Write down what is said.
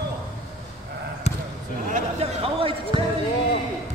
아, 남자 가오가 있지, 차야지.